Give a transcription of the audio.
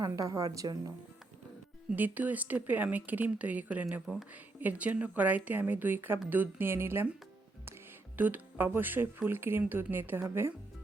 ঠান্ডা হওয়ার জন্য। দ্বিতীয় স্টেপে আমি ক্রিম তৈরি করে নেব। এর জন্য কড়াইতে আমি 2 কাপ দুধ নিয়ে নিলাম। দুধ অবশ্যই ফুল ক্রিম দুধ নিতে হবে।